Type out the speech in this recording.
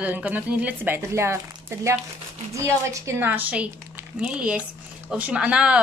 Но это не для тебя, это для девочки нашей. Не лезь. В общем, она